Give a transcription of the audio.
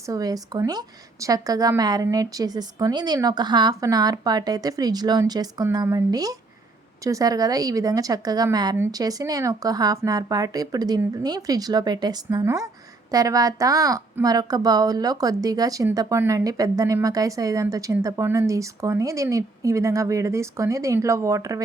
వేసుకొని చక్కగా మ్యారినేట్ చేసేసుకొని దీన్ని ఒక half an hour పాటు అయితే ఫ్రిడ్జ్లో ఉంచేసుకుందామండి. చూసారు కదా, ఈ విధంగా చక్కగా మ్యారినేట్ చేసి నేను ఒక half an hour పాటు ఇప్పుడు దీన్ని ఫ్రిడ్జ్లో పెట్టేస్తున్నాను. తర్వాత మరొక బౌల్లో కొద్దిగా చింతపండు అండి, పెద్ద నిమ్మకాయ సైజ్ అంత చింతపండుని తీసుకొని దీన్ని ఈ విధంగా విడదీసుకొని దీంట్లో వాటర్.